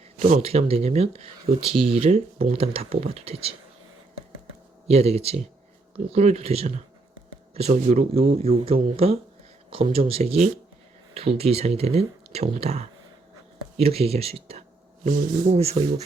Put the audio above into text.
또는 어떻게 하면 되냐면 요 D를 몽땅 다 뽑아도 되지. 이해되겠지? 그래도 되잖아. 그래서 요 경우가 검정색이 두 개 이상이 되는 경우다. 이렇게 얘기할 수 있다. 그러면 이거에서 이거.